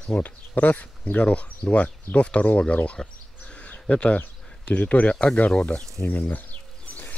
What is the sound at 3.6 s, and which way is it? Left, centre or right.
Bird, left.